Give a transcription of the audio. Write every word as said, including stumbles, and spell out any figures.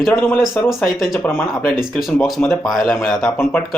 मित्रांनो, तुम्हाला सर्व साहित्यांचे प्रमाण आपल्या डिस्क्रिप्शन बॉक्समध्ये पाहायला मिळेल. आता आपण पटकन.